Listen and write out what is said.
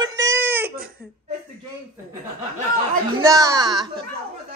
Unique. It's the game thing. Nah.